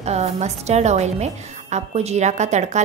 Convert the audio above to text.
Mustard oil में आपको जीरा का तड़का।